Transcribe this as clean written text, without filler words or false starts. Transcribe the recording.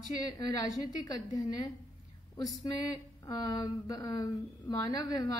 राजनीतिक अध्ययन है उसमें मानव व्यवहार।